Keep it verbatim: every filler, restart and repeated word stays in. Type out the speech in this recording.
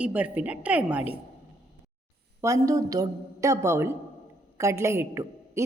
ಈ ಬರ್ಫಿನ ಟ್ರೈ ಮಾಡಿ. ಒಂದು ದೊಡ್ಡ ಬೌಲ್ ಕಡಲೆ ಹಿಟ್ಟು.